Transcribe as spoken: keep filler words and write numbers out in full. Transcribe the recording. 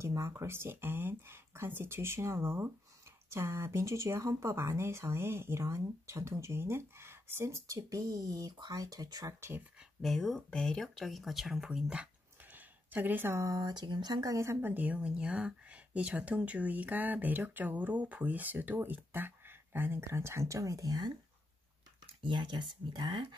Democracy and constitutional law. 자, 민주주의 헌법 안에서의 이런 전통주의는 seems to be quite attractive. 매우 매력적인 것처럼 보인다. 자, 그래서 지금 삼 강의 삼 번 내용은요. 이 전통주의가 매력적으로 보일 수도 있다 라는 그런 장점에 대한 이야기였습니다.